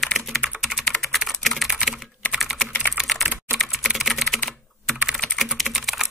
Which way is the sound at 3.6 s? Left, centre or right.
Centre.